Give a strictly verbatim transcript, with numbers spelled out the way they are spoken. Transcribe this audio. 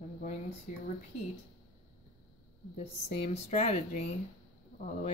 I'm going to repeat this same strategy all the way.